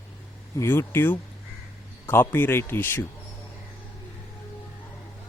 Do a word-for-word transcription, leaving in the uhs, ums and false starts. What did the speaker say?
YouTube copyright issue.